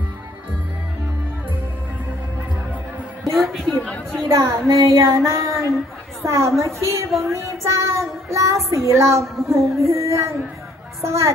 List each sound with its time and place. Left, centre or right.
3.3 s a woman's voice: centre
4.3 s female singing: right
5.3 s a sound: right
6.2 s child singing: right